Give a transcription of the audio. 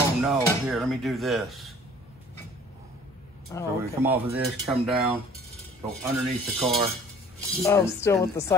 Oh no, here, let me do this. Oh, so we're gonna come off of this, come down, go underneath the car. Oh, still with the side.